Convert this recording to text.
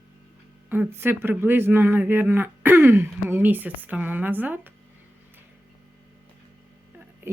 Це приблизно, мабуть, місяць тому назад.